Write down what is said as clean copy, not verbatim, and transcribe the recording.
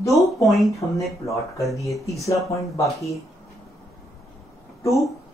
दो पॉइंट हमने प्लॉट कर दिए, तीसरा पॉइंट बाकी है। 2।